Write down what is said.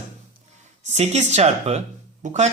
8 çarpı bu kaç?